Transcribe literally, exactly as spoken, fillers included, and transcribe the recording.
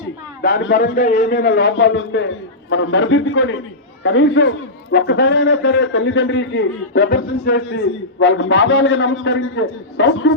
దాని పరంగా ఏమైనా లోపాలు ఉంటే మనం సరిదిద్దుకొని కనీసం ఒక్కసారైనా సరే తల్లిదండ్రులకి ప్రదర్శన చేసి వాళ్ళకి పాదాలకు నమస్కరించే సంస్కృతి.